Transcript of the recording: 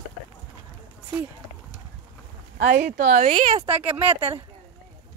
Sí. Ahí todavía está que mete.